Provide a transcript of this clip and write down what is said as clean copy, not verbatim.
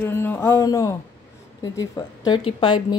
No, oh no. 25, 35.